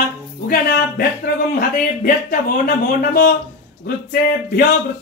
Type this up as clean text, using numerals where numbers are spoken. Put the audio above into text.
ఉగణాభ్యత్రగుం హతేభ్యశ్చ వో నమో నమో గృత్సేభ్యో.